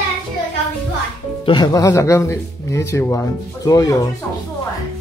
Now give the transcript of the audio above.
对，那他想跟你一起玩桌游。手作哎。